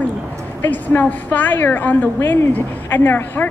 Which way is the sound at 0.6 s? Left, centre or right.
Left.